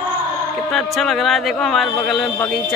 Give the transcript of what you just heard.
कितना अच्छा लग रहा है। देखो हमारे बगल में बगीचा।